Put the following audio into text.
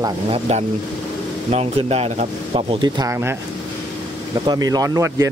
หลังนะครับ ดัน น่องขึ้นได้นะครับ ปรับ6ทิศทางนะฮะ แล้วก็มีร้อนนวดเย็น